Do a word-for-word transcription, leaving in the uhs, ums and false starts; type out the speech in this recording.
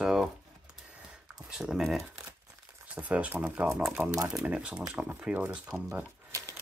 So obviously at the minute, it's the first one I've got. I've not gone mad at the minute, someone's got my pre-orders come, but.